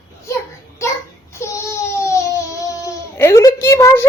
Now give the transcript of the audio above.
এগুলো কি ভাষা?